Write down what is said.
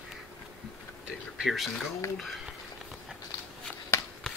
David Pearson Gold.